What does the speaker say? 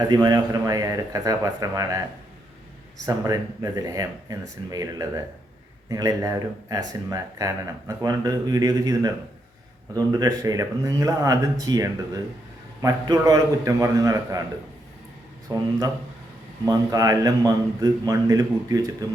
അതിമനോഹരമായ ഒരു കഥാപാത്രമാണ് സമ്മർ ഇൻ ബെത്ലഹേം എന്ന സിനിമയിലുള്ളത്. നിങ്ങളെല്ലാവരും ആ സിനിമ കാണണം എന്നൊക്കെ പറഞ്ഞിട്ട് വീഡിയോ ഒക്കെ ചെയ്തിട്ടുണ്ടായിരുന്നു. അതുകൊണ്ട് രക്ഷയില്ല. അപ്പം നിങ്ങൾ ആദ്യം ചെയ്യേണ്ടത് മറ്റുള്ളവരെ കുറ്റം പറഞ്ഞ് നടക്കാണ്ട് സ്വന്തം കാലിലെ മന്ത് മണ്ണിൽ പൂത്തി വെച്ചിട്ട്.